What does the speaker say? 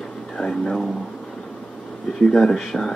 I know if you got a shot.